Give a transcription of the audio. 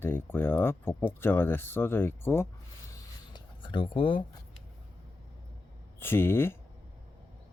돼 있고요. 복복자가 써져 있고, 그리고 G.